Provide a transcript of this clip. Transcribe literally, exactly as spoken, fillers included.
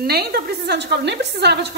Nem tá precisando de nem precisava de